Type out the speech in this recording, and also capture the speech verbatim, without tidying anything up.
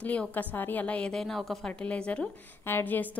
ఒక్కసారి అలా ఏదైనా ఒక ఫర్టిలైజరు యాడ్ చేస్తూ.